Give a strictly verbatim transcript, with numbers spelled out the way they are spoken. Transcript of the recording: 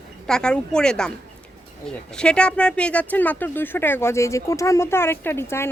টাকার উপরে দাম, সেটা আপনারা পেয়ে যাচ্ছেন মাত্র দুইশো টাকা গজে। এই যে কোঠার মধ্যে আরেকটা ডিজাইন।